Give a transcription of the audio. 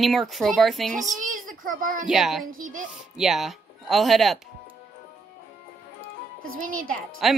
Any more crowbar things? Can you use the crowbar on the green key bit? Yeah. I'll head up. Because we need that.